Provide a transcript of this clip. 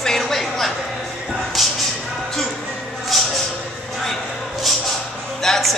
Fade away. 1, 2, 3. That's it.